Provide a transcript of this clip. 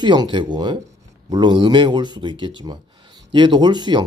형태고, 물론 음의 홀수도 있겠지만 얘도 홀수.